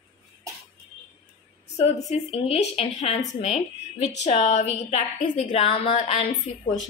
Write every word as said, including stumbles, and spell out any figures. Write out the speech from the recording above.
So this is English enhancement, which uh, we practice the grammar and few questions.